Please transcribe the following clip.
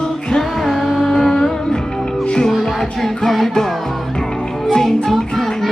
คำชัวร์แล้วจึงคอยบอก จริงทุกคำ。